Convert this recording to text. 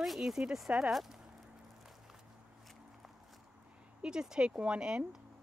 Really easy to set up. You just take one end.